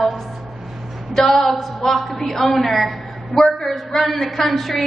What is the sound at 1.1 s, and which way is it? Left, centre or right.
A man's voice, centre.